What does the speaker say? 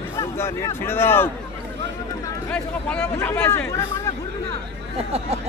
Net ছেড়ে দাও।